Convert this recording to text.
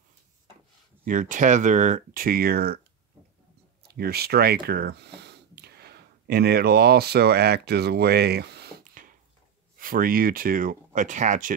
your tether to your Striker, and it'll also act as a way for you to attach it.